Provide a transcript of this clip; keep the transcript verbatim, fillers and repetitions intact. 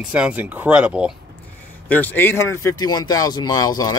Sounds incredible. There's eight hundred fifty-one thousand miles on it.